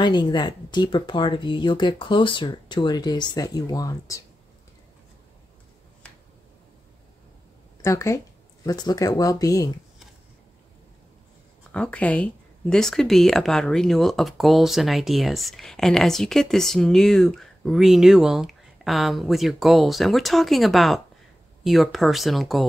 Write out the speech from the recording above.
Finding that deeper part of you, you'll get closer to what it is that you want. Okay, let's look at well-being. Okay, this could be about a renewal of goals and ideas. And as you get this new renewal with your goals, and we're talking about your personal goals.